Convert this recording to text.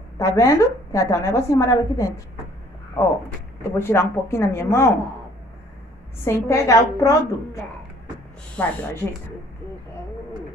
Tá vendo? Tem até um negocinho amarelo aqui dentro. Ó, eu vou tirar um pouquinho na minha mão, sem pegar o produto. Vai, Bel, ajeita.